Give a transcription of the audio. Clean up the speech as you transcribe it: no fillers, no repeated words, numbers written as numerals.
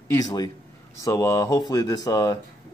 Easily. So hopefully this